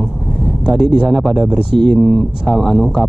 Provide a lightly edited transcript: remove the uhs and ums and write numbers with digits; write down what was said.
Tadi di sana pada bersihin.